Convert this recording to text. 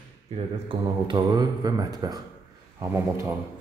Bir ədəd qonaq otağı və mətbəx, hamam otağı.